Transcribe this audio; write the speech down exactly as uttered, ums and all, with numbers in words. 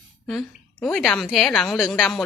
หึอุ้ยดำแท้หลังเหลืองดำหมด